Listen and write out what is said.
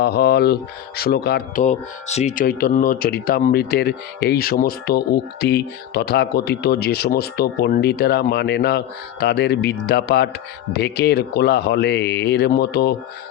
কোলাহল। শ্লোকার্থ: শ্রী চৈতন্য চরিতামৃতের এই সমস্ত উক্তি তথাকথিত যে সমস্ত পণ্ডিতেরা মানে না, তাদের বিদ্যাপাঠ ভেকের কোলাহলের মতো।